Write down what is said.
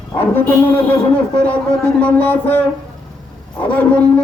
আপনাদের নামে যে সমস্ত রাজনৈতিক মামলা আছে, আদায়পুর।